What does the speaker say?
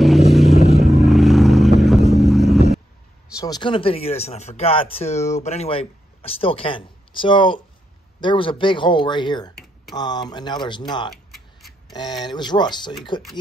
So I was going to video this and I forgot to, but anyway, I still can. So there was a big hole right here, and now there's not. And it was rust, so you